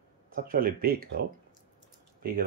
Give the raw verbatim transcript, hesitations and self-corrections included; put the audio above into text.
It's actually big though. Bigger.